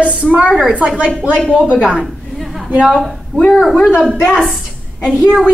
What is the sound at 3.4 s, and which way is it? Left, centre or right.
A woman's voice, centre.